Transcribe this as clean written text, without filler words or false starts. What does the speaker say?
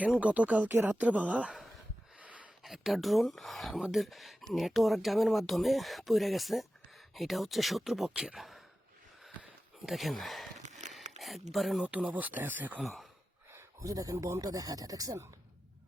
গতকালকে রাত্রেবেলা একটা ড্রোন আমাদের নেটওয়ার্ক জামের মাধ্যমে পড়ে গেছে। এটা হচ্ছে শত্রুপক্ষের। দেখেন একবারে নতুন অবস্থায় আছে এখনো। ওই যে দেখেন বমটা দেখা যায়, দেখছেন?